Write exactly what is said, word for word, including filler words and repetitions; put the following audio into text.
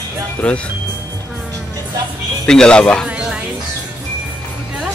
Terus tinggal apa? Lain-lain.